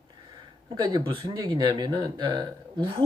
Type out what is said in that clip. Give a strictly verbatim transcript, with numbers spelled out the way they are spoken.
그러니까 이제 무슨 얘기냐면은 어, 우호.